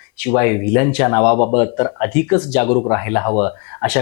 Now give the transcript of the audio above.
शिवाय व्हिलनच्या नावाबाबत तर अधिकच जागरूक राहायला हवं. अशा.